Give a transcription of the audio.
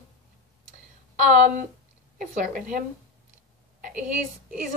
I flirt with him. He's